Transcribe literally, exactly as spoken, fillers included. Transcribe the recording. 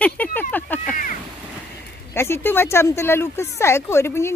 Kat situ macam terlalu kesat kot dia punya.